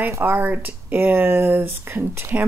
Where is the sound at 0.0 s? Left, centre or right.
Right.